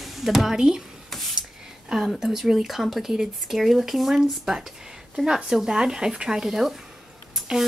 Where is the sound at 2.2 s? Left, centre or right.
Centre.